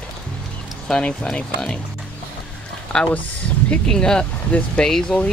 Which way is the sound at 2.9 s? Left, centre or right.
Centre.